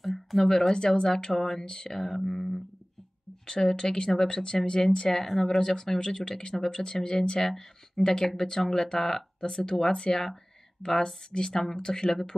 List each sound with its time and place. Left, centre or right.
0.0 s a sound: centre
0.7 s speech: left
1.0 s speech: centre
3.7 s speech: left
5.2 s speech: centre
5.6 s speech: centre
6.8 s speech: left